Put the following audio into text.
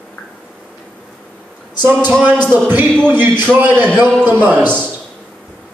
Sometimes the people you try to help the most.